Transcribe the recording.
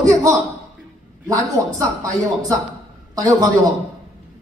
变化，蓝往上，白也往上，大家有看到无？